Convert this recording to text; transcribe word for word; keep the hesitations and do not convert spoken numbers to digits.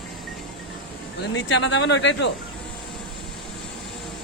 নিচে আনা যাবে না, ওইটাই তো।